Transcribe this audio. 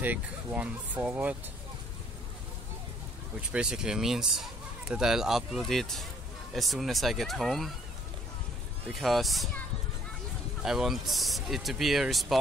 Take one forward, which basically means that I'll upload it as soon as I get home, because I want it to be a response.